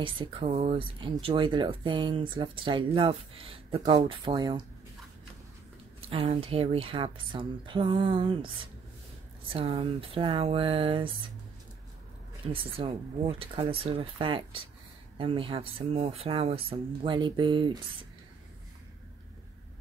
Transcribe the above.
Bicycles, enjoy the little things, love today, love the gold foil. And here we have some plants, some flowers. This is a watercolour sort of effect. Then we have some more flowers, some welly boots.